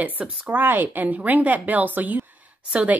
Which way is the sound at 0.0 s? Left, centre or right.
Right.